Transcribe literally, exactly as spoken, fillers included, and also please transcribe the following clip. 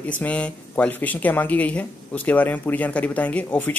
इसमें क्वालिफिकेशन क्या मांगी गई है उसके बारे में पूरी जानकारी बताएंगे। ऑफिशियल।